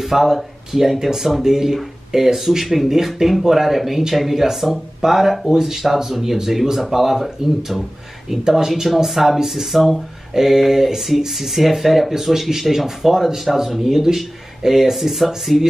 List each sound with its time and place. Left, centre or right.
0.0 s speech: centre
8.8 s speech: centre